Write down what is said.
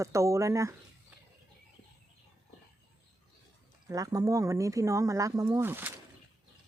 โตแล้วนะ ลักมะม่วงวันนี้พี่น้องมาลักมะม่วง